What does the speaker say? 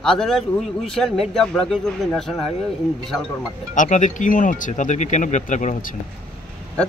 Otherwise, we shall make the blockage of the national highway in Bishalgarh market. আপনাদের কি মনে হচ্ছে, তাদেরকে কেন গ্রেপ্তার করা হচ্ছে না?